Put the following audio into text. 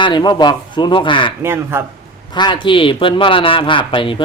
นี่มาบอก065 แม่นครับ พระที่เพิ่นมรณภาพไปนี่เพิ่น